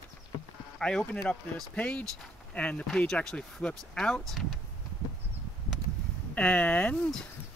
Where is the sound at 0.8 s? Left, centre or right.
Centre.